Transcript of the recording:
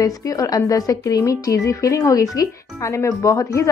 Recipe और अंदर से क्रीमी चीज़ी फीलिंग होगी इसकी, खाने में बहुत ही।